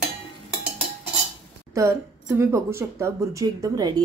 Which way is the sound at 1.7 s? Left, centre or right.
Centre.